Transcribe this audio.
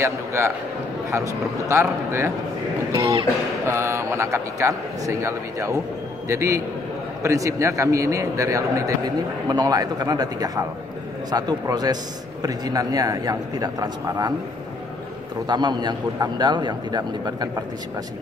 Juga harus berputar gitu ya untuk menangkap ikan sehingga lebih jauh. Jadi prinsipnya kami ini dari alumni ITB ini menolak itu karena ada tiga hal. Satu, proses perizinannya yang tidak transparan, terutama menyangkut AMDAL yang tidak melibatkan partisipasi.